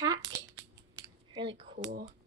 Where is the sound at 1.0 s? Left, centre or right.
Centre.